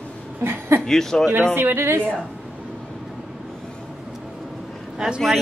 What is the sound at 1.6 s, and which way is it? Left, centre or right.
Speech, right.